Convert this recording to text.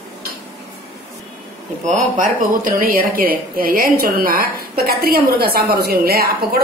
இப்போ பருப்பை ஊத்துனோடனே இறக்கிறேன். ஏன்னு சொல்லணும்னா, இப்ப கத்திரிக்காய் முருங்கை சாம்பார் வச்சுக்கோங்களேன், அப்ப கூட.